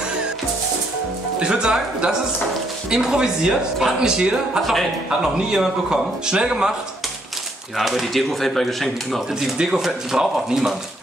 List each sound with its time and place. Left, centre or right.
1.4 s a man's voice: centre
4.6 s speech: centre
5.2 s a man's voice: centre
7.7 s speech: centre
9.4 s a man's voice: centre